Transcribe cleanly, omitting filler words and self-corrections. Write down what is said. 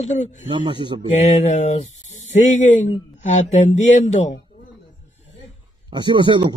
Nada más eso. Que nos siguen atendiendo. Así va a ser, don.